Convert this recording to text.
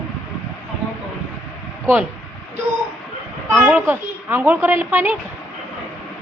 कोण? आंघोळ करायला पाणी आहे का?